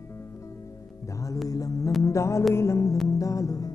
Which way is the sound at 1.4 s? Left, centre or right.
Left.